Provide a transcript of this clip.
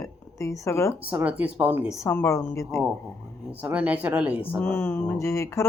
ती सगळं सगळं तीच पाहून घेते. सांभाळून घेते. हो हो हो. हे सगळं नॅचरल आहे हे सगळं. म्हणजे हे खरंच.